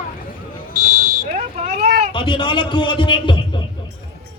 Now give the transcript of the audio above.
14-18.